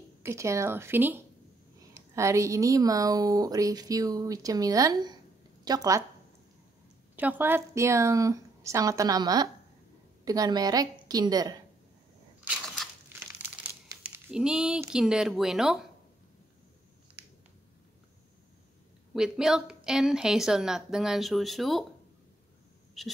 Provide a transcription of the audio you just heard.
Ke channel Vini. Hari ini mau review cemilan coklat. Coklat yang sangat ternama dengan merek Kinder. Ini Kinder Bueno with milk and hazelnut dengan susu.